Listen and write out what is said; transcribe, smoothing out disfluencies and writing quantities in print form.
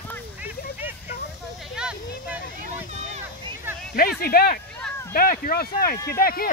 Macy, back! Back, you're offside. Get back here.